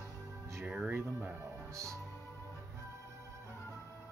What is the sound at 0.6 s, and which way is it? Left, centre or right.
Speech, centre.